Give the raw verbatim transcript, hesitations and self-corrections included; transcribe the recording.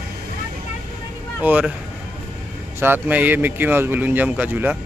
और साथ में ये Mickey mouse balloon jump का झूला।